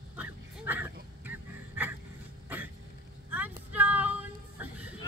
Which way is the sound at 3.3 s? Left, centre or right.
Centre.